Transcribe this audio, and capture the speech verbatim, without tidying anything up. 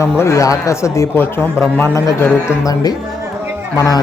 ఈ ఆకాశ దీపోత్సవం బ్రహ్మాండంగా జరుగుతుందండి. మన.